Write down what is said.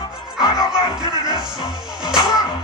I don't man give me this.